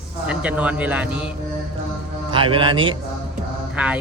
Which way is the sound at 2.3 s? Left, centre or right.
Centre.